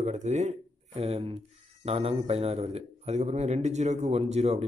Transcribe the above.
அடுத்தது 4 4 16 வருது. அதுக்கப்புறமே 2 0க்கு 1 0 அப்படின்னு.